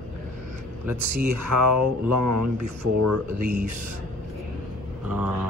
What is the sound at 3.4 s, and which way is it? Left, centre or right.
Speech, right.